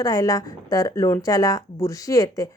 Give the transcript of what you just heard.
राहिला तर लोणच्याला बुरशी येते.